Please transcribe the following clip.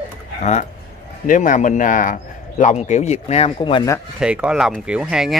Đó. Nếu mà mình lồng kiểu Việt Nam của mình á, thì có lồng kiểu hai ngăn.